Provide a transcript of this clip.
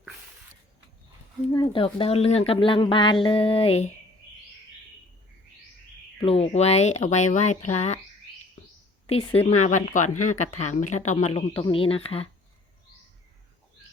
ดอกดาวเรืองกำลังบานเลย ปลูกไว้เอาไว้ไหว้พระ ที่ซื้อมาวันก่อน5กระถางแม่รัดเอามาลงตรงนี้นะคะ